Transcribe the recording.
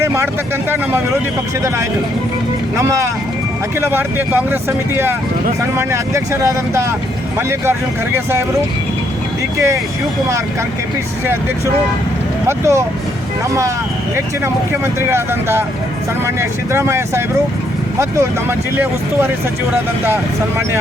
ಮಾಡ್ತಕ್ಕಂಥ ನಮ್ಮ ವಿರೋಧಿ ಪಕ್ಷದ ನಾಯಕರು, ನಮ್ಮ ಅಖಿಲ ಭಾರತೀಯ ಕಾಂಗ್ರೆಸ್ ಸಮಿತಿಯ ಸನ್ಮಾನ್ಯ ಅಧ್ಯಕ್ಷರಾದಂಥ ಮಲ್ಲಿಕಾರ್ಜುನ್ ಖರ್ಗೆ ಸಾಹೇಬರು, DK Shivakumar KPCC ಅಧ್ಯಕ್ಷರು ಮತ್ತು ನಮ್ಮ ನೆಚ್ಚಿನ ಮುಖ್ಯಮಂತ್ರಿಗಳಾದಂಥ ಸನ್ಮಾನ್ಯ ಸಿದ್ದರಾಮಯ್ಯ ಸಾಹೇಬರು ಮತ್ತು ನಮ್ಮ ಜಿಲ್ಲೆಯ ಉಸ್ತುವಾರಿ ಸಚಿವರಾದಂಥ ಸನ್ಮಾನ್ಯ.